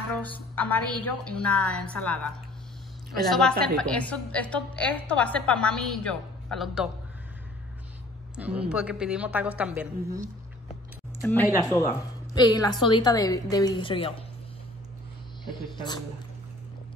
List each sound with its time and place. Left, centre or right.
0.6 s a woman's voice: centre
8.4 s a woman's voice: centre
11.1 s a woman's voice: centre